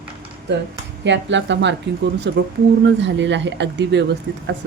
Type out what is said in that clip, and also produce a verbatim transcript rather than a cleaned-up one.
तर हे आपलं आता मार्किंग करून सगळं पूर्ण झालेलं आहे अगदी व्यवस्थित असं.